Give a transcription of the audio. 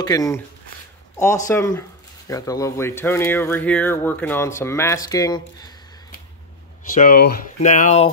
Looking awesome. Got the lovely Tony over here working on some masking. So now